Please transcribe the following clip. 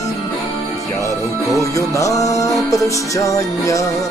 Я рукою на прощання.